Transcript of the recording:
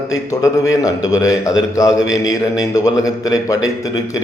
தொடருவேன் ஆண்டவரே. அதற்காகவே நீர் என்னை இந்த உலகத்திலே படைத்திருக்கிறீர்.